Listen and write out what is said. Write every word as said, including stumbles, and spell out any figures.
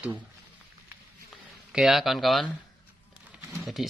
Oke ya kawan-kawan. Jadi.